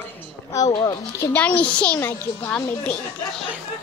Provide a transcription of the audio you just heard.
Oh, because I'm the same as you, but I'm a baby.